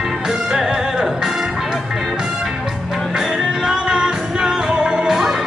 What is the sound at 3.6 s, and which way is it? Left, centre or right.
Music, centre.